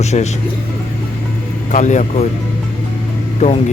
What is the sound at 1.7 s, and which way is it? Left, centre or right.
Speech, left.